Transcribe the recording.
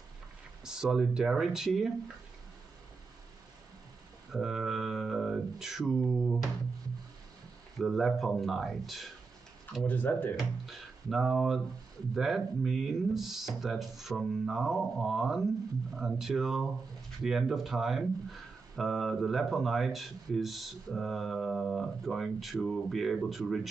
Solidarity to the Leper Knight. And what does that do? Now, that means that from now on until the end of time, the Leper Knight is going to be able to